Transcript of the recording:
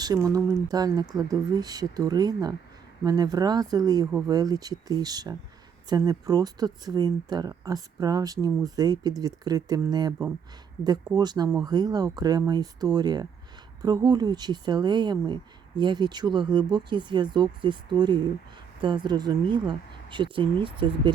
Монументальне кладовище Турина, мене вразили його велич і тиша. Це не просто цвинтар, а справжній музей під відкритим небом, де кожна могила — окрема історія. Прогулюючись алеями, я відчула глибокий зв'язок з історією та зрозуміла, що це місце зберігає.